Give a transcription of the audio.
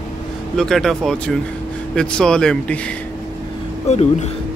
Look at our fortune. It's all empty. Oh dude.